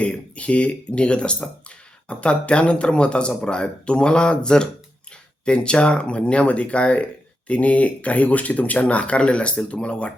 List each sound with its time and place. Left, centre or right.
0.0 s speech: left